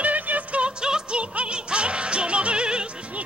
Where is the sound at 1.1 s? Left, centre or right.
Right.